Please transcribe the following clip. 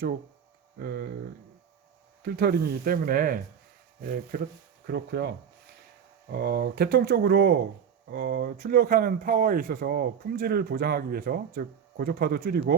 쪽 필터링이기 때문에 예, 그렇고요. 계통적으로 출력하는 파워에 있어서 품질을 보장하기 위해서, 즉 고조파도 줄이고.